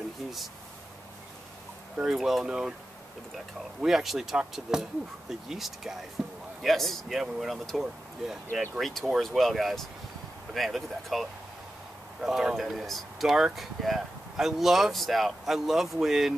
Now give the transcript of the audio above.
And he's very well known. Look at that color. We actually talked to the yeast guy for a while. Yes, right? Yeah, we went on the tour. Yeah. Yeah, great tour as well, guys. But man, look at that color. How dark that is. Dark. Yeah. I love stout. I love when